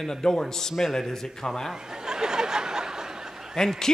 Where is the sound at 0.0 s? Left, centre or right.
Centre.